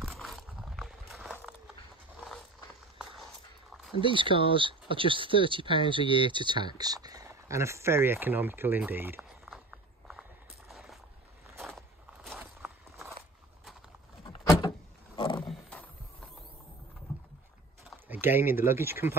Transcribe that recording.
And these cars are just £30 a year to tax and are very economical indeed. Again, in the luggage compartment.